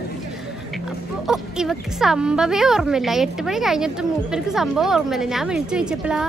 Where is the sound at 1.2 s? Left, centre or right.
Centre.